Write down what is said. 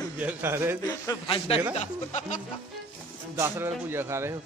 भुजिया खा रहे थे, 10 रपेऽ दा भुजिया खा रहे हे।